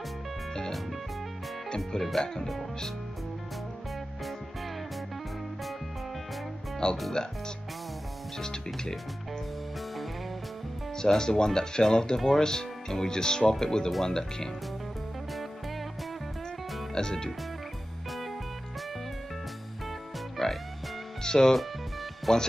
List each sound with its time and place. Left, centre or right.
2.0 s speech: centre
6.8 s speech: centre
11.0 s speech: centre
16.9 s speech: centre
20.4 s music: centre
22.3 s speech: centre